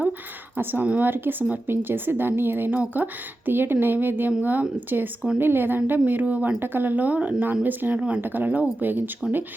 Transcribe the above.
ఆ స్వామివారికి సమర్పించేసి దాన్ని ఏదైనా ఒక తీయటి నైవేద్యంగా చేసుకోండి. లేదంటే మీరు వంటకాలలో, నాన్ వెజ్ లేని వంటకాలలో ఉపయోగించుకోండి.